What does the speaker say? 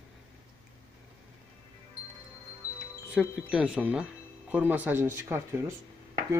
Söktükten sonra koruma sacını çıkartıyoruz.